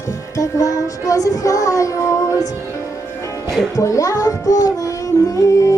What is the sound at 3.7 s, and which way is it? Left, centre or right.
Music, left.